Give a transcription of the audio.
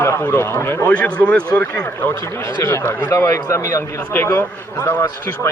Na pół roku, nie? Ojciec dumny z córki. No oczywiście, że tak. Zdała egzamin angielskiego, zdała z hiszpańskiego.